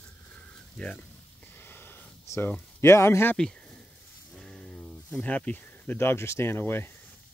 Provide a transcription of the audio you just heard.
Yeah. So, yeah, I'm happy. I'm happy. The dogs are staying away.